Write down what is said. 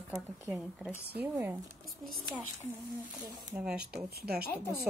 Какие они красивые. С блестяшками внутри. Давай, что вот сюда, чтобы